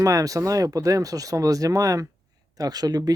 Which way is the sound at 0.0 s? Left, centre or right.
Right.